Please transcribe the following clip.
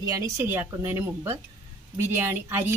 ബിരിയാണി ശരിയാക്കുന്നതിന് മുമ്പ് ബിരിയാണി അരി.